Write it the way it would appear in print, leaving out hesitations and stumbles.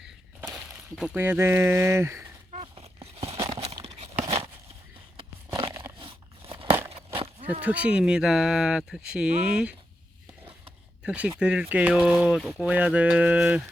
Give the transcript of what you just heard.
꼬꼬야들. 자, 턱식입니다. 턱식. 턱식 드릴게요. 꼬꼬야들.